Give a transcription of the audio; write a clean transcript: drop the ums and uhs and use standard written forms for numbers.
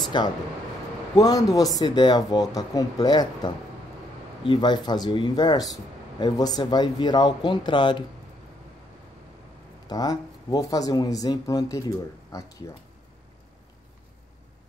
Escada. Quando você der a volta completa e vai fazer o inverso, aí você vai virar ao contrário, tá? Vou fazer um exemplo anterior aqui, ó.